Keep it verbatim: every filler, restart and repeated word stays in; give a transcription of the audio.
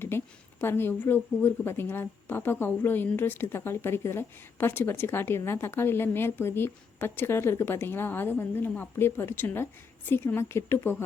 விட்டுட்டேன். பாருங்கள், எவ்வளோ பூ இருக்குது பார்த்தீங்களா? பாப்பாவுக்கு அவ்வளோ இன்ட்ரெஸ்ட் தக்காளி பறிக்கிறதுல. பறித்து பறித்து காட்டியிருந்தேன். தக்காளியில் மேல் பகுதி பச்சை கலரில் இருக்குது பார்த்தீங்களா? அதை வந்து நம்ம அப்படியே பறிச்சோம்னா சீக்கிரமாக கெட்டு போகாது.